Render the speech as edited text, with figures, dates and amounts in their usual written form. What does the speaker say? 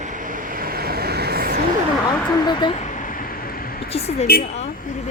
Sanırım altında da ikisi de biri A, biri B.